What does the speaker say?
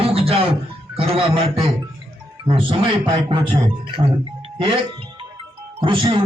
જાવ કરવા માટે નો સમય પાક્યો છે અને એ કૃષિ.